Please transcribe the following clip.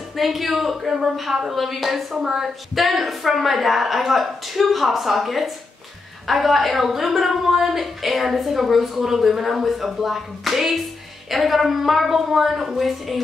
Thank you, Grandma and Pap. I love you guys so much. Then from my dad, I got two PopSockets. I got an aluminum one, and it's like a rose gold aluminum with a black base. And I got a marble one with a